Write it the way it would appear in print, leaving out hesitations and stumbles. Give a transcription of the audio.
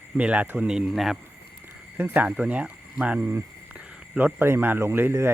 เมลาโทนินนะครับ ซึ่งสารตัวนี้มัน ลดปริมาณลงเรื่อยๆ